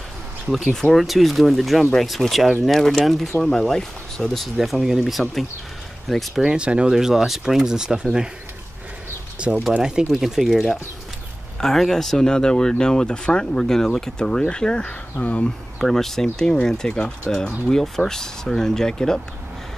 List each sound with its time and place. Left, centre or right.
0.9 s speech: centre
6.4 s speech: centre
9.4 s speech: right
11.6 s speech: centre; by 15.5 s left
15.8 s speech: centre